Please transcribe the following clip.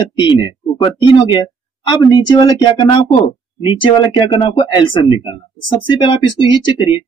3 है, ऊपर 3 हो गया। अब नीचे वाला क्या करना आपको, नीचे वाला क्या करना आपको एलसीएम निकालना। तो सबसे पहले आप इसको ये चेक करिए।